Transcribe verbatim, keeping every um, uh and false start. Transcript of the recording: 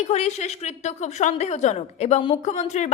তড়িঘড়ি শেষকৃত্য খুব সন্দেহজনক এবং মুখ্যমন্ত্রীর।